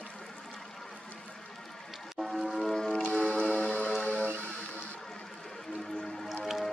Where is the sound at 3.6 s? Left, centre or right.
Left.